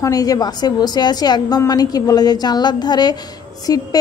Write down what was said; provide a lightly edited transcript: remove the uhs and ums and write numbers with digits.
এখন এই যে বাসে বসে আছি, একদম মানে কি বলা যায় জানলার ধারে সিট।